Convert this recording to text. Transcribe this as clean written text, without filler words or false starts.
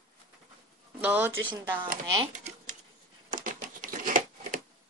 넣어주신 다음에.